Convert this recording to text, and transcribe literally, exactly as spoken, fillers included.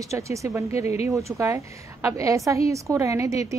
अच्छे से बन के रेडी हो चुका है। अब ऐसा ही इसको रहने देते।